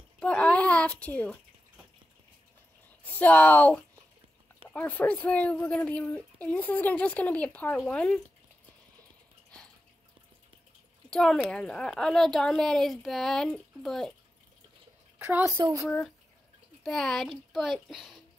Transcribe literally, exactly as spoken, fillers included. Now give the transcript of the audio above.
But I have to. So, our first video we're gonna be, and this is gonna, just gonna be a part one. Dhar Mann. I, I know Dhar Mann is bad, but crossover, bad, but.